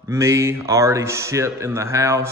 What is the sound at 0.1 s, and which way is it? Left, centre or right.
Speech, centre.